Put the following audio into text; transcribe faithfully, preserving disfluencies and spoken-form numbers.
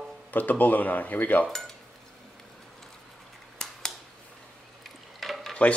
Put the balloon on. Here we go. Place